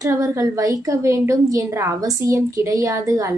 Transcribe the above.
மற்றவர்கள் வைக்க வேண்டும் என்ற அவசியம் கிடையாது.